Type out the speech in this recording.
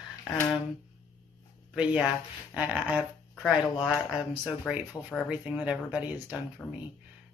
But yeah, I have cried a lot. I'm so grateful for everything that everybody has done for me.